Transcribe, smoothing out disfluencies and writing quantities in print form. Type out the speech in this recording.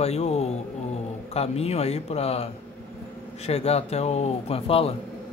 Aí o caminho aí para chegar até o, como é que fala?